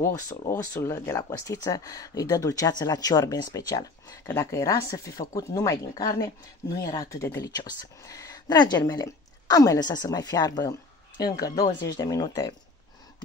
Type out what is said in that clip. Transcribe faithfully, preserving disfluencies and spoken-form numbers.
Osul, osul de la costiță îi dă dulceață la ciorbe în special. Că dacă era să fi făcut numai din carne, nu era atât de delicios. Dragile mele, am mai lăsat să mai fiarbă încă douăzeci de minute.